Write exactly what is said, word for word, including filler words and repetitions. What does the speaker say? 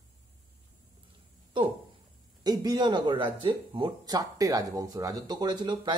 তো এই বিজয়নগর রাজ্যে মোট চারটে রাজবংশ রাজত্ব করেছিল। প্রায়।